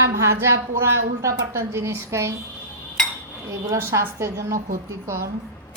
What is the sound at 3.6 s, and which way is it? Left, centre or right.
A woman's voice, right.